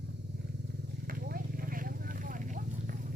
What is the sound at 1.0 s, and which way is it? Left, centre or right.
Vehicle, right.